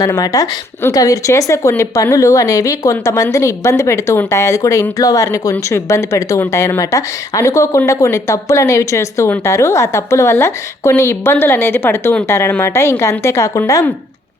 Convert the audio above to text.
అనమాట. ఇంకా వీరు చేసే కొన్ని పనులు అనేవి కొంతమందిని ఇబ్బంది పెడుతూ ఉంటాయి. అది కూడా ఇంట్లో వారిని కొంచెం ఇబ్బంది పెడుతూ ఉంటాయి అనమాట. అనుకోకుండా కొన్ని తప్పులు అనేవి చేస్తూ ఉంటారు. ఆ తప్పుల వల్ల కొన్ని ఇబ్బందులు అనేది పడుతూ ఉంటారనమాట. ఇంకా అంతేకాకుండా.